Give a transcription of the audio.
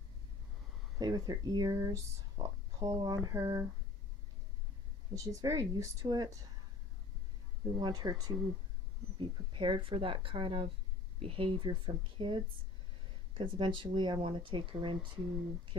Play with her ears, pull on her. And she's very used to it. We want her to be prepared for that kind of behavior from kids, because eventually I want to take her into